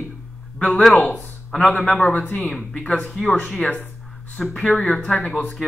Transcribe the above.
belittles another member of a team because he or she has superior technical skill.